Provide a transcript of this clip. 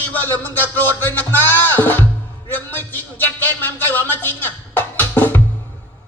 ว่าแล้วมึงก็โกรธเลยนักหนา เรื่องไม่จริง ยัดแกนแม่งใครว่าไม่จริงอะ